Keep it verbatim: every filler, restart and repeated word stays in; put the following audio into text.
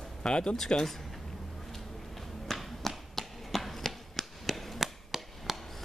Ah, então descansa.